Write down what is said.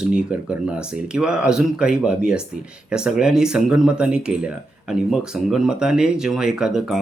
करणं असेल किंवा अजून काही बाबी असतील, ह्या सगळ्यांनी संगनमताने केल्या आणि मग संगनमताने जेव्हा एखादं काम.